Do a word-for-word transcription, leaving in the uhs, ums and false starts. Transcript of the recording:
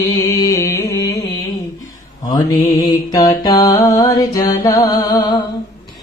অনেক কাটার জ্বালা।